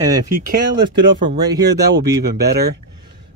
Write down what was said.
And if you can lift it up from right here, that will be even better.